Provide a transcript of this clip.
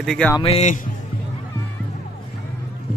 এদিকে আমি।